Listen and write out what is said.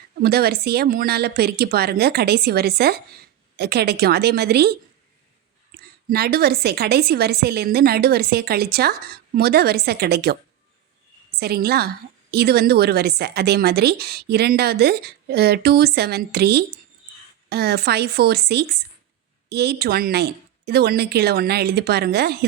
முத வரிசையை 3ஆல் பெருக்கி பாருங்கள், கடைசி வரிசை கிடைக்கும். அதே மாதிரி நடுவரிசை, கடைசி வரிசையிலேருந்து நடுவரிசையை கழிச்சா முத வரிசை கிடைக்கும். சரிங்களா? இது வந்து ஒரு வரிசை. அதே மாதிரி இரண்டாவது 2 7 3 5 4 6 8 1 9. இது ஒன்று கீழே ஒன்றா எழுதி பாருங்கள்.